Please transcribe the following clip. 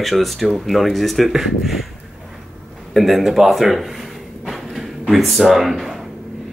Make sure it's still non-existent. And then the bathroom with some